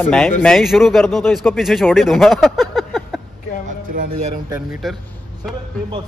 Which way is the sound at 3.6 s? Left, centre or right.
Right.